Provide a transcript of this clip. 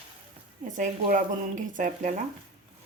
याचा एक गोळा बनवून घ्यायचा आहे आपल्याला.